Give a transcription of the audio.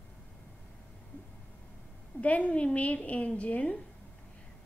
Then we made engine.